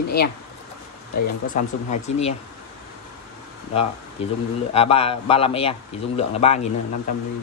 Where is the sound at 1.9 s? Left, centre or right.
Centre.